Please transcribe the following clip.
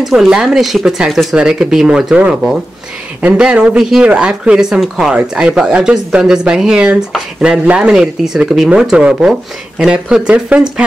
Into a laminate sheet protector so that it could be more durable. And then over here, I've created some cards. I've just done this by hand, and I've laminated these so they could be more durable. And I put different